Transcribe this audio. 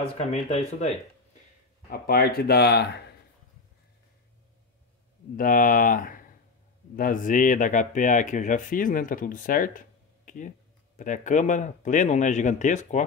Basicamente é isso daí. A parte da Z, da HPA que eu já fiz, né? Tá tudo certo. Aqui, pré-câmara, pleno, né? Gigantesco, ó.